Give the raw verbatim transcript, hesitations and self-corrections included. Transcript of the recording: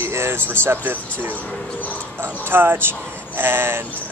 Is receptive to um, touch and.